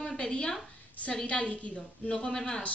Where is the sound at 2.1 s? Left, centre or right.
Left.